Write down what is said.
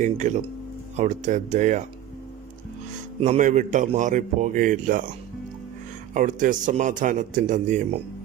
എങ്കിലും അവിടുത്തെ ദയ നമ്മെ വിട്ട് മാറിപ്പോകുകയില്ല. അവിടുത്തെ സമാധാനത്തിന്റെ നിയമം.